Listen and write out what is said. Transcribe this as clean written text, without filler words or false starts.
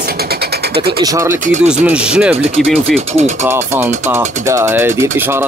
داك الاشهار اللي كيدوز من الجناب اللي كيبينوا فيه كوكا فانتا كدا، هذه الاشهارات.